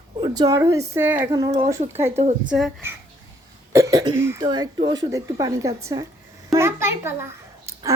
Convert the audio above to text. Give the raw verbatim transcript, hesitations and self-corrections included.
ওর জ্বর হয়েছে, এখন ওর ওষুধ খাইতে হচ্ছে, তো একটু ওষুধ একটু পানি খাচ্ছে। পালা।